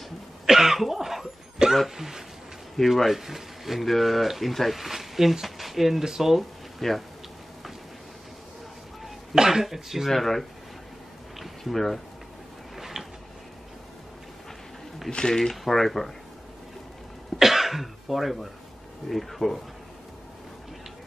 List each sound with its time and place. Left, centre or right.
0.5 s cough: centre
1.6 s a sound: centre
2.8 s speech: centre
6.3 s a sound: centre
9.3 s speech: centre
10.1 s speech: centre
11.3 s a sound: centre
15.0 s speech: centre
15.5 s speech: centre
17.4 s speech: centre